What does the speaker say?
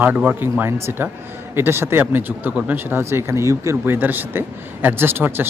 Hard working mind সেটা এটার সাথে আপনি যুক্ত করবেন। সেটা হচ্ছে এখানে ইউকের ওয়েদারের সাথে অ্যাডজাস্ট হওয়ার চেষ্টা।